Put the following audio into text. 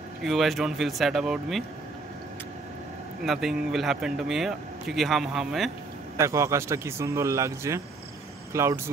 You guys don't feel sad about me, nothing will happen to me, क्योंकि हम है। দেখো আকাশটা কি সুন্দর লাগছে, ক্লাউডস।